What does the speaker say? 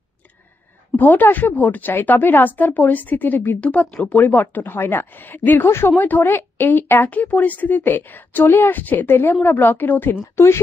Vote আসে vote চাই, তবে রাস্তার পরিস্থিতির বিন্দুমাত্র পরিবর্তন হয় না। দীর্ঘ সময় ধরে এই একই পরিস্থিতিতে চলে আসছে তেলিয়ামুড়া ব্লকের অধীন।